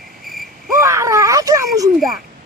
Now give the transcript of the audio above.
O, ara ekla mujungda.